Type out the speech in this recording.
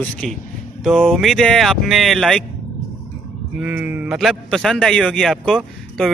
उसकी। तो उम्मीद है आपने लाइक मतलब पसंद आई होगी आपको। तो।